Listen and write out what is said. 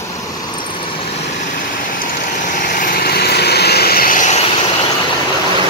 (no speech)